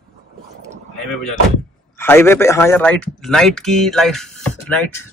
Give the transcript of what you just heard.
Highway पे जाना है। हाईवे पे, हाँ यार, राइट, नाइट की लाइफ, नाइट।